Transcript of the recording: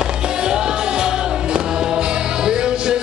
Meu.